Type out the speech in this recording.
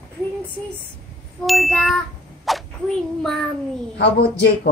Princess for the Queen Mommy. How about Jacob?